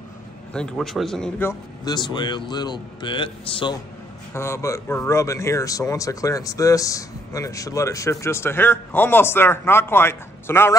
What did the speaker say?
I think, which way does it need to go? This way a little bit. So, but we're rubbing here. So once I clearance this, then it should let it shift just a hair. Almost there, not quite. So now